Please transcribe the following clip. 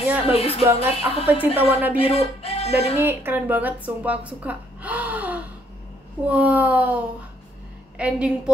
Bagus banget. Aku pecinta warna biru dan ini keren banget, sumpah aku suka. Wow. Ending.